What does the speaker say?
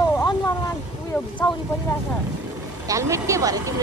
अनुहारमा उयो चाउरी परिरहेछ। हेलमेट के भरे तिम्रो?